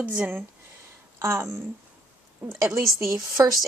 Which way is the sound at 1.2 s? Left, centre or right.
Right.